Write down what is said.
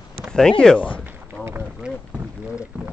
Thank you. All that ramp is right up.